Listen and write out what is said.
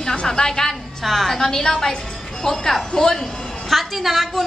พี่น้องชาวใต้กัน ใช่ แต่ตอนนี้เราไปพบกับคุณ พัชจินตนากุล